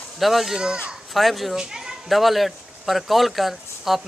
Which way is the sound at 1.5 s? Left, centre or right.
Centre.